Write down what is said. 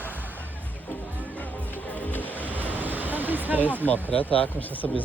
To jest mokre, tak, muszę sobie.